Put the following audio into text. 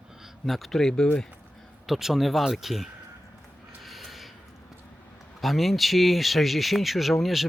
na której były toczone walki. Pamięci 60 żołnierzy.